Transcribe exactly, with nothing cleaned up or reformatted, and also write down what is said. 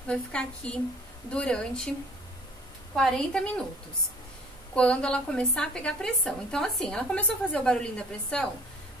Vai ficar aqui durante quarenta minutos, quando ela começar a pegar pressão. Então, assim, ela começou a fazer o barulhinho da pressão,